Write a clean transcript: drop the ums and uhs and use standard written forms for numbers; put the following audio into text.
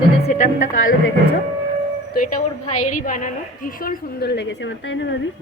যে সেট আপটা কালো দেখেছো তো, এটা ওর ভাইয়েরই বানানো, ভীষণ সুন্দর লেগেছে আমার, তাই না ভাবি?